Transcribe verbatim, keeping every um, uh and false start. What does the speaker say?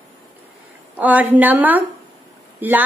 और नमक, लाल।